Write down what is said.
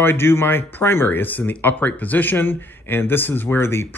I do my primary. It's in the upright position, and this is where the